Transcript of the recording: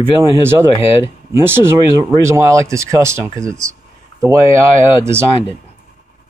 Revealing his other head. And this is the reason why I like this custom, because it's the way I designed it.